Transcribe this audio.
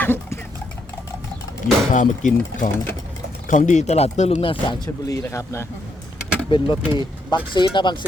เดี๋ยวพามากิน ของดีตลาดโต้รุ่งหน้าศาลชลบุรีนะครับนะ เป็นโรตีบางซีดนะบางซ